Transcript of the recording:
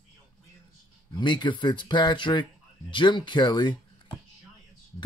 Minkah Fitzpatrick, Jim Kelly,